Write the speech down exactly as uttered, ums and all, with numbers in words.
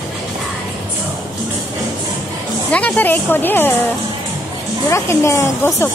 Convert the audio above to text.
Jangan tarik ekor dia. Diorang kena gosok.